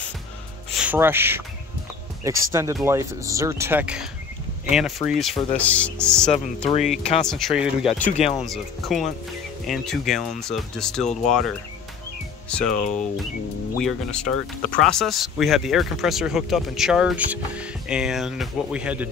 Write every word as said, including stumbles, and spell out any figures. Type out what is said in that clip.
Fresh extended life Zirtek antifreeze for this seven three concentrated. We got two gallons of coolant and two gallons of distilled water. So we are gonna start the process. We have the air compressor hooked up and charged, and what we had to